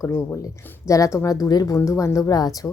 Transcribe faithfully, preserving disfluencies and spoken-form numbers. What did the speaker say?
করবো বলে। যারা তোমরা দূরের বন্ধু বান্ধবরা আছো।